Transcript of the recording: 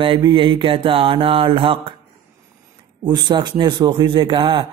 मैं भी यही कहता, अना अल हक। उस शख्स ने शोखी से कहा।